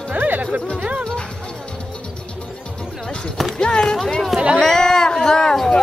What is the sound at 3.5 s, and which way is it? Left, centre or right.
Speech, left.